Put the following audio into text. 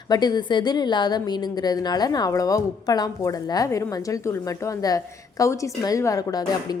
But இது செதில் இல்லாத மீனுங்கிறதுனால நான் அவ்வளோவா உப்பெல்லாம் போடலை. வெறும் மஞ்சள் தூள் மட்டும், அந்த கவுச்சி ஸ்மெல் வரக்கூடாது.